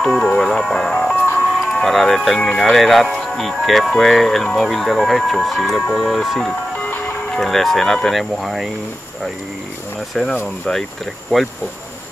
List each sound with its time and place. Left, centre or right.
0.0 s music: centre
1.1 s music: left
1.7 s speech: centre
6.8 s music: left
7.2 s speech: centre
10.3 s speech: centre
10.7 s speech: centre